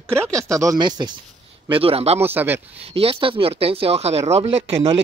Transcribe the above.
Creo que hasta 2 meses me duran, vamos a ver. Y esta es mi hortensia hoja de roble que no le